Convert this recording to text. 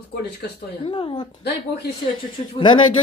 Колечка стоять. Ну вот. Дай Бог, если я чуть-чуть Да.